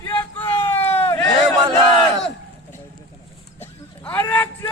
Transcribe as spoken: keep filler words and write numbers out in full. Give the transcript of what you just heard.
जय मल्हार. आरक्षण.